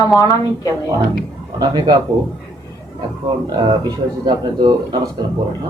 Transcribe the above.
অনামিকা ভাইয়া। অনামিকা। অনামিকা আপু, এখন বিষয় হচ্ছে যে আপনি তো নামাজ কালাম পড়েন না?